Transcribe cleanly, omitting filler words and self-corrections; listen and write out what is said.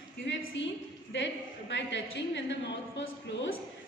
You have seen that by touching when the mouth was closed,